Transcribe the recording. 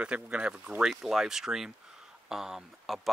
I think we're going to have a great live stream about.